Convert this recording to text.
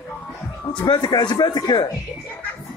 عجباتك عجباتك.